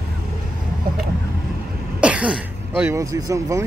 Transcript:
Oh, you want to see something funny?